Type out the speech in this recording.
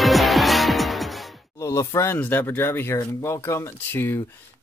Hello, friends, Dapper Drabby here, and welcome to